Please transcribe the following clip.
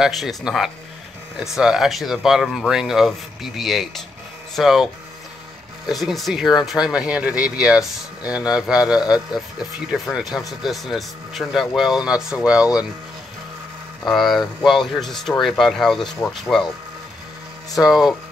Actually, it's not. It's actually the bottom ring of BB-8. So, as you can see here, I'm trying my hand at ABS, and I've had a few different attempts at this, and it's turned out well, not so well, and well, here's a story about how this works well. So,